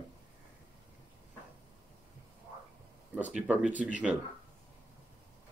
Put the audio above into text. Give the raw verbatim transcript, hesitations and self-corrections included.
Das geht bei mir ziemlich schnell.